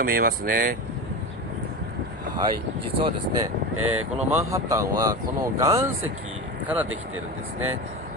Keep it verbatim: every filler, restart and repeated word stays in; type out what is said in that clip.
見えますね。はい、実はですね、えー、このマンハッタンはこの岩石からできているんですね。